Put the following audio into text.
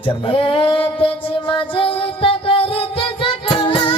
चरणात. हे त्याची माझे हित करीते सकळ.